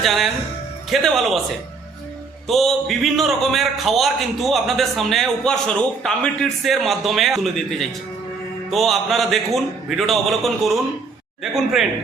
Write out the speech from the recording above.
জানেন খেতে ভালোবাসে, তো বিভিন্ন রকমের খাবার কিন্তু আপনাদের সামনে উপহারস্বরূপ টামি ট্রিটসের মাধ্যমে তুলে দিতে চাইছি। তো আপনারা দেখুন, ভিডিওটা অবলোকন করুন। দেখুন ফ্রেন্ড।